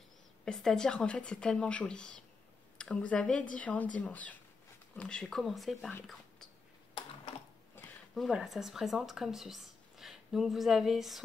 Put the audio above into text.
C'est-à-dire qu'en fait, c'est tellement joli. Donc vous avez différentes dimensions. Donc je vais commencer par les grandes. Donc voilà, ça se présente comme ceci. Donc vous avez